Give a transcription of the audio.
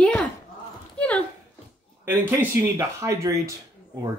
Yeah, you know. And in case you need to hydrate or